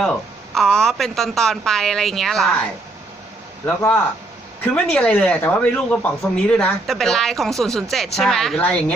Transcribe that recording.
อ๋อ เป็นตอนตอนๆไปอะไรอย่างเงี้ยเหรอ ใช่ แล้วก็คือไม่มีอะไรเลย แต่ว่าเป็นรูปกระป๋องทรงนี้ด้วยนะ แต่เป็นลายของ 007 ใช่ไหม เป็นลายอย่างเงี้ย.